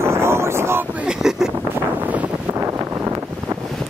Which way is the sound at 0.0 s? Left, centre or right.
Right.